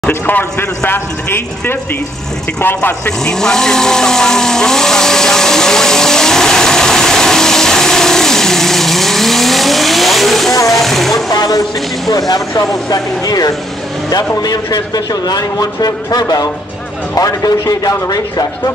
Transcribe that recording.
This car's been as fast as 850s. He qualified 16th last year in the World Cup Finals. Looking to try to get down to the lower end. Off the 150 60 foot, having trouble in second gear. Definitely medium transmission with a 91 turbo. Hard to negotiate down the racetrack. Still